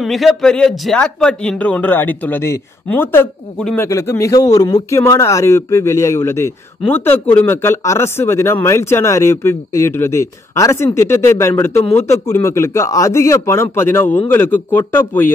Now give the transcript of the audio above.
மிகப்பெரிய ஜாக்பாட் இன்று ஒன்று அடித்துள்ளது. மூத்த குடிமக்களுக்கு மிகவும் ஒரு முக்கியமான அறிவிப்பு வெளியாகியுள்ளது. மூத்த குடிமக்கள் அரசு பார்த்தீங்கன்னா மகிழ்ச்சியான அறிவிப்பு வெளியிட்டுள்ளது. அரசின் திட்டத்தை பயன்படுத்தும் மூத்த குடிமக்களுக்கு அதிக பணம் பார்த்தீங்கன்னா உங்களுக்கு கொட்ட போய்.